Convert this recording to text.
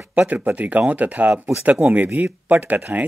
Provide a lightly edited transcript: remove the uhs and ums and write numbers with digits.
पत्र पत्रिकाओं तथा पुस्तकों में भी पटकथाएं।